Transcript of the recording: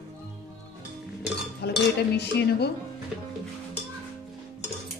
ভালো করে এটা মিশিয়ে নেব।